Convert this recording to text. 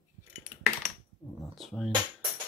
That's fine.